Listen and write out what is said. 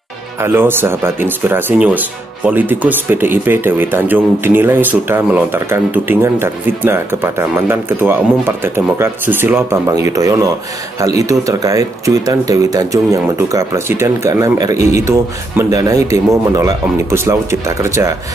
Halo sahabat Inspirasi News, politikus PDIP Dewi Tanjung dinilai sudah melontarkan tudingan dan fitnah kepada mantan Ketua Umum Partai Demokrat Susilo Bambang Yudhoyono. Hal itu terkait cuitan Dewi Tanjung yang menduga Presiden ke-6 RI itu mendanai demo menolak Omnibus Law Cipta Kerja.